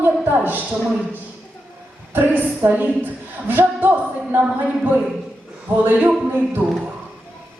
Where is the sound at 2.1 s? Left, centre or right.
Right.